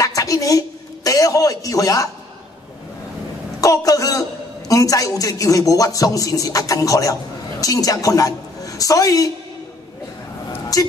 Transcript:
61年第一好的机会啊！过去毋知有这个机会无，我相信是较艰苦了，真正困难。所以。这。